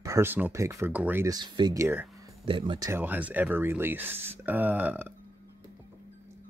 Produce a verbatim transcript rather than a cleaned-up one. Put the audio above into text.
Personal pick for greatest figure that Mattel has ever released. Uh,